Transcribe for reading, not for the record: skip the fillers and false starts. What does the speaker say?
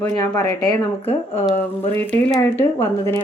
അപ്പോൾ ഞാൻ പറയട്ടെ, നമുക്ക് റീറ്റെയിലായിട്ട് വന്നതിന്.